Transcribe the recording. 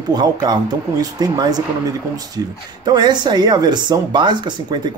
Empurrar o carro. Então, com isso, tem mais economia de combustível. Então, essa aí é a versão básica 54.